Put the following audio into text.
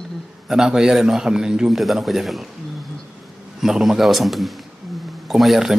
Danaa ko yare noo xam ne njuumte dana ko jafe lool. Ndax du ma gaaw a samp nit. Ku ma yar tamit.